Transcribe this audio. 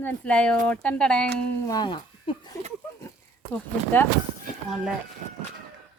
മനസ്സിലായോ? ടണ്ടടങ് മാങ്ങ ഉപ്പിട്ട നല്ല.